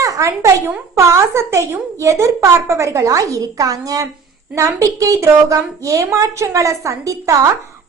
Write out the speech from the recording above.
அன்பையும் பாசத்தையும் எதிர்பார்ப்பவர்களா இருக்காங்க. நம்பிக்கை துரோகம், ஏமாற்றங்களை சந்தித்தா.